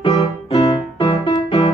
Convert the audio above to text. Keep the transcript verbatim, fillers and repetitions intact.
(no speech)